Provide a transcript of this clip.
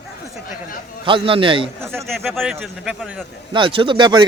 খাজনা নেয়। না, সে তো ব্যাপারী।